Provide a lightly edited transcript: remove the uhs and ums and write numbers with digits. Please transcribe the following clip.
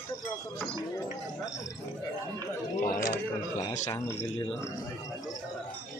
Flash on తెలియదు.